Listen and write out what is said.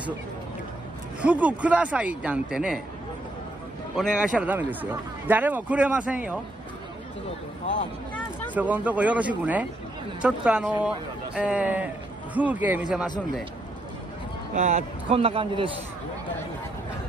服くださいなんてね、お願いしたらダメですよ。誰もくれませんよ。そこのとこよろしくね。ちょっと風景見せますんで。こんな感じです。